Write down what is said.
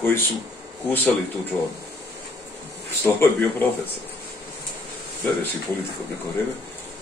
Koji su kusali tu čorbu. Slobo je bio profesor. Bavio se i politikom neko vreme.